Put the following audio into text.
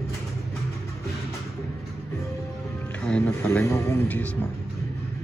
Keine Verlängerung diesmal.